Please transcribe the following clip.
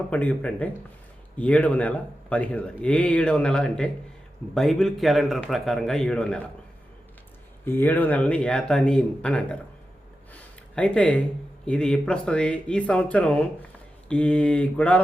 పండుగ ఎప్పుడంటే 7వ నెల 15వ తారీఖు. ఏ 7వ నెల అంటే బైబిల్ క్యాలెండర్ ప్రకారంగా 7వ నెల. ఈ 7వ నెలని ఏతానీం అని అంటారు. అయితే ఇది ఎప్పుడు వస్తుంది? ఈ సంవత్సరం ఈ గుడార